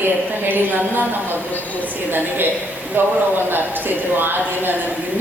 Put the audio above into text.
ಅಂತ ಹೇಳಿ ನನ್ನನ್ನು ಮೊದಲು ಕೂರಿಸಿ ನನಗೆ ಗೌರವವನ್ನು ಅರ್ಪಿಸಿದ್ರು. ಆ ದಿನ ನನಗೆ.